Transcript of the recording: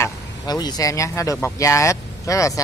Đây quý vị xem nhé, nó được bọc da hết, rất là.